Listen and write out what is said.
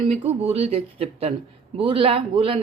మీకు బూరెలు తెచ్చి చెప్తాను. బూర్ల.